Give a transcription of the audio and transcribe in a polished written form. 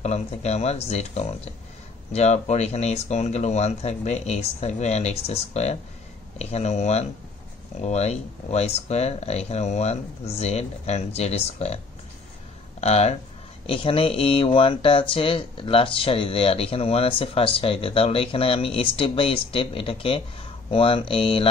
Column থেকে আমার Z common যায়। যাওয়ার পর এখানে এক্স কমন গেলে ওয়ান থাকবে, এক্স থাকবে and x square, এখানে one Y Y square, আর এখানে one Z and Z square. আর এখানে এই ওয়ানটা আছে লাস্ট সারিতে, আর এখানে ওয়ান আছে ফার্স্ট সারিতে। তাহলে এখানে আমি step by step এটাকে ওয়ান এই।